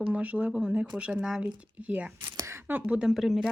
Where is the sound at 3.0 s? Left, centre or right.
Centre.